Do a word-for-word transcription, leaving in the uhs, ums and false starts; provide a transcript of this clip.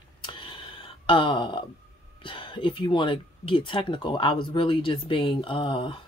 Uh, if you want to get technical, I was really just being uh,